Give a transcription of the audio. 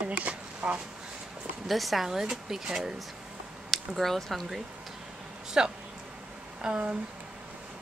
Finish off the salad because a girl is hungry. So,